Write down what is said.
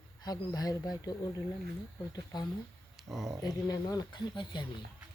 হাকিম ভাইয়ের বাড়িতে ওর দিলাম না, ওর তো পামো। এই জন্য আমি অনেকখানি পাইছি আমি।